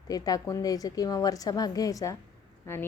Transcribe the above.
ते टाकून द्यायचं किंवा वरचा भाग घ्यायचा आणि.